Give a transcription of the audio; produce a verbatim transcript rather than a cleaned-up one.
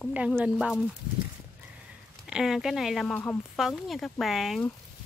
Cũng đang lên bông. À, cái này là màu hồng phấn nha các bạn.